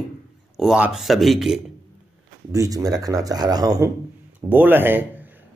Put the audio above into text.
वो आप सभी के बीच में रखना चाह रहा हूँ। बोल हैं।